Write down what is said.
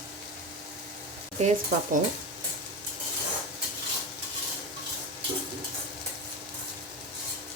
Taste பார்ப்போம்.